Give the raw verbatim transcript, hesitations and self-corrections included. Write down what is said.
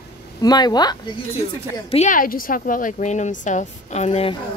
My what? Your YouTube. YouTube channel. But yeah, I just talk about like random stuff on there.